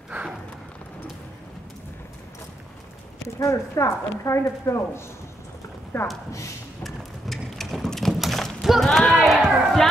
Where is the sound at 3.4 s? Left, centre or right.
Left.